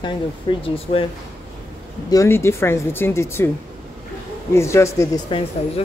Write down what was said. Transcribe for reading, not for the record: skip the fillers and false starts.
Kind of fridges where the only difference between the two is just the dispenser. It's just